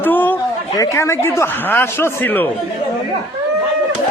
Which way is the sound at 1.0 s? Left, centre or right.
Left.